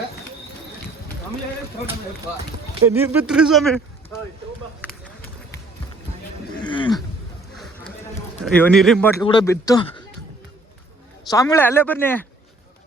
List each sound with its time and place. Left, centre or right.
2.9 s speech: centre
6.7 s speech: centre
8.5 s speech: centre
9.2 s speech: centre
11.3 s speech: centre